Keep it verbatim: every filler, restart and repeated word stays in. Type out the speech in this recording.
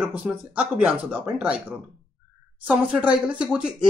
Question ଅଛି, ଆକୁ ବି answer ଦେବା ପାଇଁ ଟ୍ରାଏ କରନ୍ତୁ। ସମସ୍ତେ ଟ୍ରାଏ କଲେ। ସେ କହୁଛି।